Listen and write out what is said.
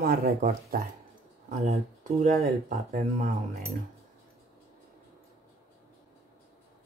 Vamos a recortar a la altura del papel más o menos.